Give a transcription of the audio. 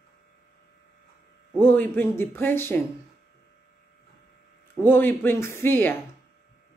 Worry bring depression. Worry bring fear.